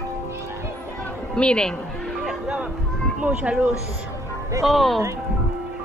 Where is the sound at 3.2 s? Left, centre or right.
Centre.